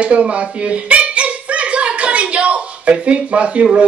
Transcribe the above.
Title, Matthew? It is Friends Are Cunning, yo! I think Matthew wrote.